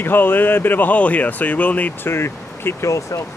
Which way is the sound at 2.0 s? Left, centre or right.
Left.